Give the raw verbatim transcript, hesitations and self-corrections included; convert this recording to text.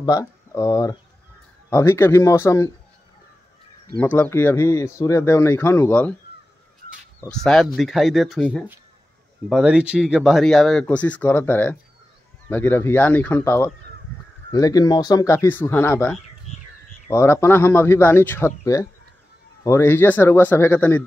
बा। और अभी के भी मौसम मतलब कि अभी सूर्यदेव नइखन उगल और शायद दिखाई देत हुई हैं, बदरी चीर के बहरी आवे के कोशिश करत रहे, बाकी अभी आ नइखन पावत। लेकिन मौसम काफ़ी सुहाना बा। और अपना हम अभी बानी छत पे और एहिजे से रउआ सभे के तनी।